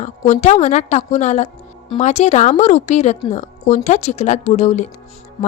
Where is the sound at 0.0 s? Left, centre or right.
Left.